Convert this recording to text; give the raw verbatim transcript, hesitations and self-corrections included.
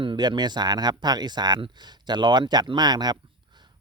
เดือนเมษานะครับ ภาคอีสานจะร้อนจัดมากนะครับ